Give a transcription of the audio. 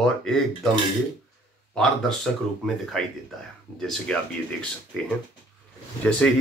और एकदम ये पारदर्शक रूप में दिखाई देता है, जैसे कि आप ये देख सकते हैं। जैसे ही।